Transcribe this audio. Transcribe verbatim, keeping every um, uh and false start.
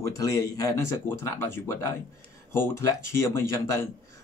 វាធ្លាយហើយ ហ្នឹងសគ្រោះថ្នាក់ដល់ជីវិតហើយ ហូរធ្លាក់ឈាមអីចឹងទៅ។